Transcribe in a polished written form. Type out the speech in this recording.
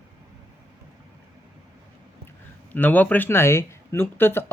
नववा प्रश्न आहे, नुकतंच.